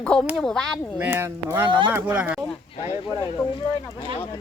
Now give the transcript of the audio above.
ขมอยู่หมู่บ้านนี่ แมนเมื่อวานเอามาพูดละฮะ ไปบ่ได้ ตูมเลยนะ